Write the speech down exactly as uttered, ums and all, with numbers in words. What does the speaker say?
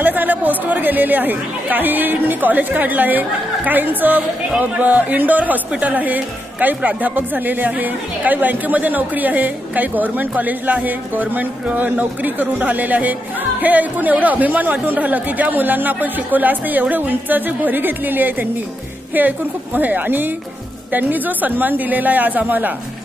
चांगल्या चांगल्या पोस्टवर गेलेले आहे. काहींनी कॉलेज काढलं आहे, काहींचं इंडोर हॉस्पिटल आहे, काही प्राध्यापक झालेले आहे, काही बँकेमध्ये नोकरी आहे, काही गव्हर्नमेंट कॉलेजला आहे, गव्हर्नमेंट नोकरी करून राहिलेले आहे. हे ऐकून एवढं अभिमान वाटून राहिलं की ज्या मुलांना आपण शिकवलं आज ते एवढे उंचाची भरी घेतलेली आहे त्यांनी. हे ऐकून खूप हे आणि त्यांनी जो सन्मान दिलेला आहे आज आम्हाला.